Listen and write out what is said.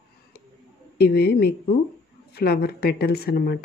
ఇవే మీకు flower petals అనమాట.